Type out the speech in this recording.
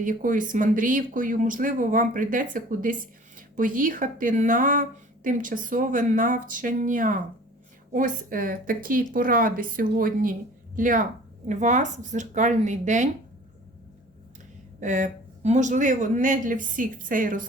Якоюсь мандрівкою, можливо, вам прийдеться кудись поїхати на тимчасове навчання. Ось такі поради сьогодні для вас в зеркальний день. Можливо, не для всіх цей розклад.